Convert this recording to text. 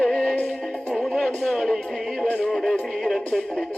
മൂന്നാം നാളിൽ ജീവനോടെ തീരത്തെത്തിച്ചു.